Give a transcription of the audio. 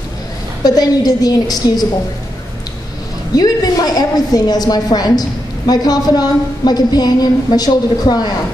But then you did the inexcusable. You had been my everything as my friend, my confidant, my companion, my shoulder to cry on.